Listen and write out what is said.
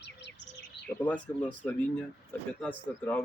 Капеланське благословіння на 15 травня.